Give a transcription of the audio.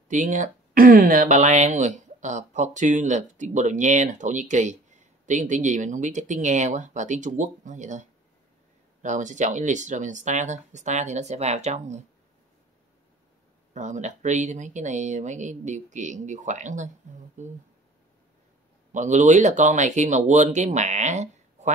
Tiếng Ba Lan người, Portugal là tiếng Bồ Đào Nha, Thổ Nhĩ Kỳ, tiếng tiếng gì mình không biết, chắc tiếng Nga quá, và tiếng Trung Quốc nó vậy thôi. Rồi mình sẽ chọn English rồi mình start thôi. Start thì nó sẽ vào trong rồi. Rồi mình agree thì mấy cái này, mấy cái điều kiện điều khoản thôi. Cứ mọi người lưu ý là con này khi mà quên cái mã.